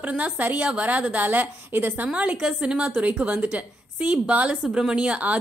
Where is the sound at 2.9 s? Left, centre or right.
Right.